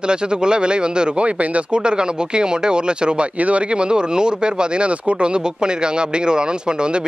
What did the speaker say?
10 லட்சத்துக்குள்ள விலை வந்து இருக்கும். இப்போ இந்த ஸ்கூட்டருக்கான புக்கிங் அமௌண்ட்டே 1 லட்சம் ரூபாய். இது வரைக்கும் வந்து ஒரு 100 பேர் பார்த்தீங்கன்னா அந்த ஸ்கூட்டர் வந்து புக் பண்ணியிருக்காங்க அப்படிங்கிற ஒரு அனௌன்ஸ்மெண்ட் வந்து.